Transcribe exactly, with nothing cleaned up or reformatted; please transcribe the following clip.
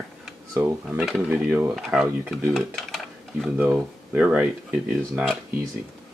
So I'm making a video of how you can do it, even though they're right, it is not easy.